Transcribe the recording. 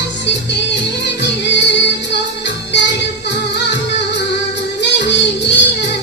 के दिल को तड़पाना नहीं।